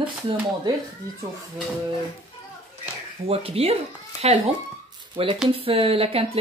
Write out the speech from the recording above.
نفس le modèle خديته في، هو كبير بحالهم، ولكن في لا كانت.